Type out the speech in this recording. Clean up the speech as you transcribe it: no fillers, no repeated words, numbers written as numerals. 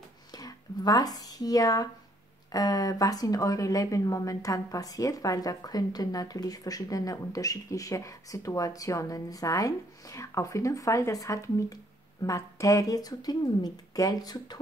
Was in eurem Leben momentan passiert, weil da könnten natürlich verschiedene unterschiedliche Situationen sein. Auf jeden Fall, das hat mit Materie zu tun, mit Geld zu tun.